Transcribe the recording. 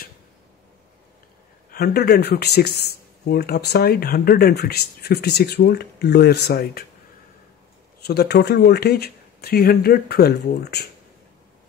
156 volt upside, 156 volt lower side. So the total voltage 312 volt.